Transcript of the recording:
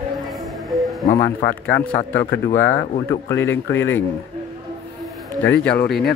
Memanfaatkan shuttle kedua untuk keliling-keliling. Jadi jalur ini.